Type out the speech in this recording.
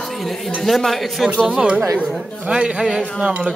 Nee, maar ik vind het wel mooi. Hij heeft namelijk.